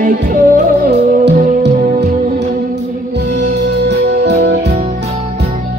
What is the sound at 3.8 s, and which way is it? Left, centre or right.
Music, right.